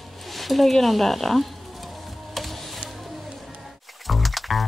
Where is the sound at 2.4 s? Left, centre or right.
Centre.